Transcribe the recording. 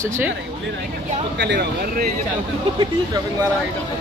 पक्का ले रहा हूँ। अरे ये शॉपिंग वाला आइटम।